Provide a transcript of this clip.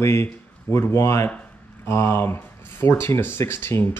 Would want 14 to 16,